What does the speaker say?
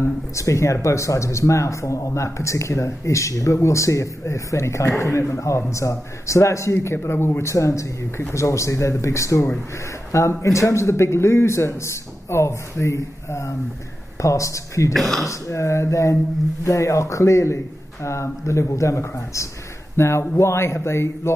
Speaking out of both sides of his mouth on that particular issue, but we'll see if any kind of commitment hardens up. So that's UKIP, but I will return to UKIP because obviously they're the big story. In terms of the big losers of the past few days, then they are clearly the Liberal Democrats. Now, why have they lost?